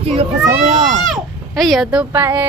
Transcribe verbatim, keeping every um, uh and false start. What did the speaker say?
Bây giờ tôi bay.